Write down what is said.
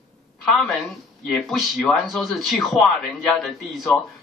他们也不喜欢说是去划人家的地，说。